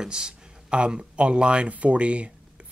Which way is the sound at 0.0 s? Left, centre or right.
Right.